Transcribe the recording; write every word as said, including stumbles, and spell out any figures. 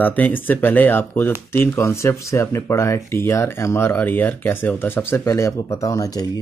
बताते हैं। इससे पहले आपको जो तीन कॉन्सेप्ट से आपने पढ़ा है, T R, M R और ए आर कैसे होता है, सबसे पहले आपको पता होना चाहिए।